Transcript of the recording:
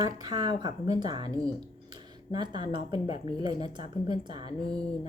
ราดข้าวค่ะเพื่อนๆจ๋านี่ หน้าตาน้องเป็นแบบนี้เลยนะจ๊ะเพื่อนๆจ๋านี่